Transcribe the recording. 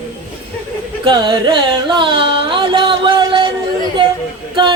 കരളാലവളന്റെ.